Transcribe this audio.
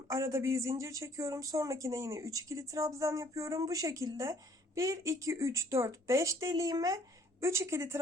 Arada bir zincir çekiyorum. Sonrakine yine 3 ikili trabzan yapıyorum. Bu şekilde 1, 2, 3, 4, 5 deliğime 3 ikili